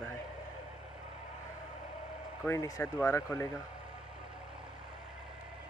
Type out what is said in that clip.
है। कोई नहीं, शायद दोबारा खोलेगा।